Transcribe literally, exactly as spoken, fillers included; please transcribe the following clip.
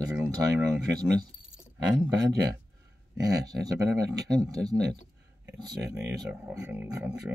Difficult time around Christmas. And Badger. Yes, it's a bit of a cunt, isn't it? It certainly is a fucking cunt.